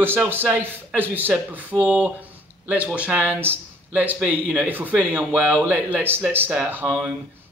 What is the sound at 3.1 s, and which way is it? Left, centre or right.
A man's voice, right.